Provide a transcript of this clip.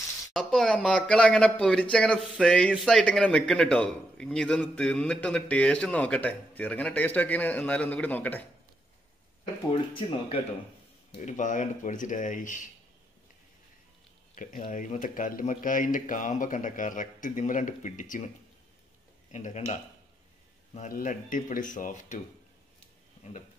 അപ്പൊ മക്കളങ്ങനെ പൊരിച്ചങ്ങനെ സൈസായിട്ട് ഇങ്ങനെ നിൽക്കണ്ട കേട്ടോ. ഇനി ഇതൊന്ന് തിന്നിട്ടൊന്ന് ടേസ്റ്റ് നോക്കട്ടെ. ചെറുങ്ങനെ ടേസ്റ്റ് ഒക്കെ എന്നാലും ഒന്നും കൂടി നോക്കട്ടെ. പൊളിച്ച് നോക്കാട്ടോ. ഒരു ഭാഗം പൊളിച്ചിട്ടായി ഇമത്തെ കല്ലുമ്മക്കായിന്റെ കാമ്പ കണ്ട കറക്റ്റ് ദിമ്മലാണ്ട് പിടിച്ചിന്. എന്താ കണ്ട, നല്ല അടിപൊളി സോഫ്റ്റും. എന്താ.